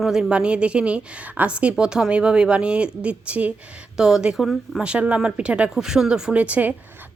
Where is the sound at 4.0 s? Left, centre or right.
Centre.